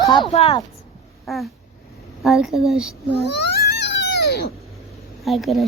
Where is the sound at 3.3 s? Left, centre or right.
Left.